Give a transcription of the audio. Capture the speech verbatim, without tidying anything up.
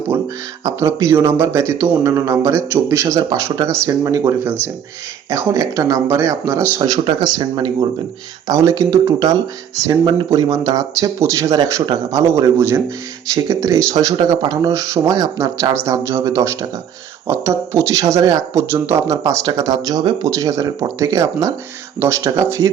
আপনারা প্রিয় নাম্বার ব্যতীত অন্যান্য নাম্বারে চব্বিশ হাজার পাঁচশো টাকা সেন্ড মানি করে ফেলছেন। এখন একটা নাম্বারে আপনারা ছয়শো টাকা সেন্ড মানি করবেন, তাহলে কিন্তু টোটাল সেন্ড মানির পরিমাণ দাঁড়াচ্ছে পঁচিশ হাজার একশো টাকা। ভালো করে বুঝেন, সেক্ষেত্রে এই ছয়শো টাকা পাঠানোর সময় আপনার চার্জ ধার্য হবে দশ টাকা, অর্থাৎ পঁচিশ হাজারের আগ পর্যন্ত আপনার পাঁচ টাকা ধার্য হবে, পঁচিশ হাজারের পর থেকে আপনার দশ টাকা ফি।